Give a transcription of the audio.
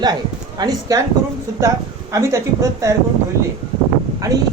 आहे आणि स्कॅन करून सुद्धा आम्ही त्याची प्रत तयार करून ठेवली आहे. आणि.